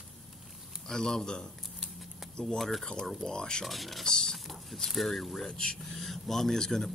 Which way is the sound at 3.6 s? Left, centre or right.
Centre.